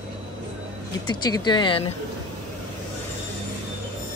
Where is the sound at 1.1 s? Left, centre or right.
Centre.